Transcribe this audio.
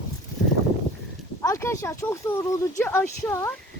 Arkadaşlar, çok zor olucu aşağı.